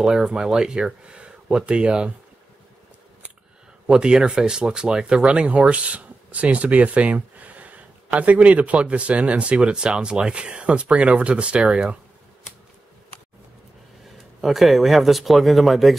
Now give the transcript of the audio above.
Glare of my light here, what the interface looks like. The running horse seems to be a theme. I think we need to plug this in and see what it sounds like. Let's bring it over to the stereo. Okay, we have this plugged into my big